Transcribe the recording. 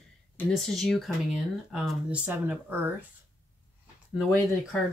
And this is you coming in, the Seven of Earth. And the way the card